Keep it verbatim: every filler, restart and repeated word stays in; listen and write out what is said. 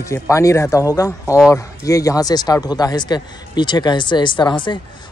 पानी रहता होगा और ये यहाँ से स्टार्ट होता है, इसके पीछे का हिस्सा इस तरह से।